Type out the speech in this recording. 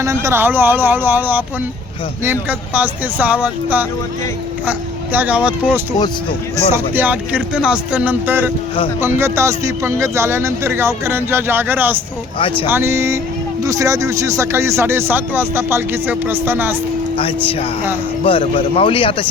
नंतर हळूहळू हळूहळू आपण नेमकं 5 ते 6 वाजता त्या गावात पोहोचतो. पोहोचतो, 7 ते 8 कीर्तन असतं, नंतर पंगत असती. पंगत झाल्यानंतर गावकऱ्यांचा जागर असतो. आणि दुसऱ्या दिवशी सकाळी 7:30 वाजता पालखीचं प्रस्थान असतं. अच्छा, बरं बरं. माऊली, आता.